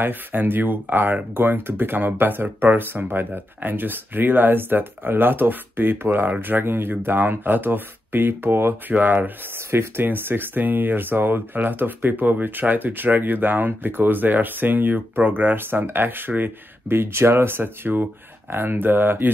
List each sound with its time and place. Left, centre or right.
0.0 s speech: right
8.8 s speech: right
9.6 s speech: right